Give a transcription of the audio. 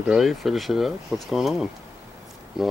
Are you finishing it up? What's going on? No.